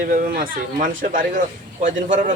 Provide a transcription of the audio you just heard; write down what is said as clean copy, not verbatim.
এইভাবে মাছি মানুষের বাড়ি ঘর কয়দিন পরে।